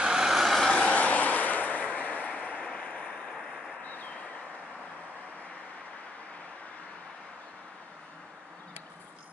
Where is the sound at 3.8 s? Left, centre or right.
Left.